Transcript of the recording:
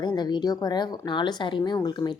இந்த வீடியோக்கு வர 4 சாரியுமே உங்களுக்கு.